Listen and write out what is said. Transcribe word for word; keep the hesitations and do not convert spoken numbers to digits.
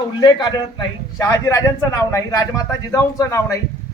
उल्लेख आढळत नाही, शहाजीराजांचं नाव नाही, राजमाता जिजाऊंचं नाव नाही.